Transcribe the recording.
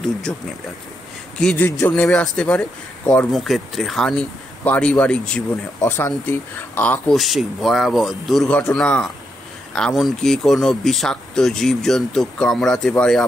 দুর্যোগ নেমে আসবে। কী দুর্যোগ নেমে আসতে পারে? কর্মক্ষেত্রে হানি, পারিবারিক জীবনে অশান্তি, আকস্মিক ভয়াবহ দুর্ঘটনা, এমনকি কোনো বিষাক্ত জীবজন্তু কামড়াতে পারে।